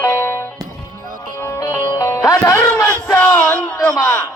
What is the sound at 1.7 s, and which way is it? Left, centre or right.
Music, left.